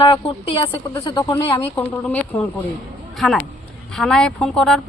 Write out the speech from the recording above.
করতেই আছে করতেছে, তখনই আমি কন্ট্রোল রুমে ফোন করি থানায় ফোন করার।